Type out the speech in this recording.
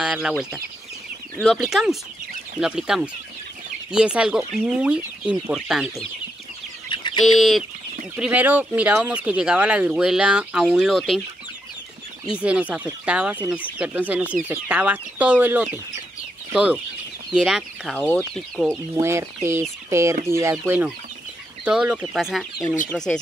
Dar la vuelta. Lo aplicamos, lo aplicamos. Y es algo muy importante. Primero mirábamos que llegaba la viruela a un lote y se nos afectaba, se nos infectaba todo el lote, todo. Y era caótico, muertes, pérdidas, bueno, todo lo que pasa en un proceso.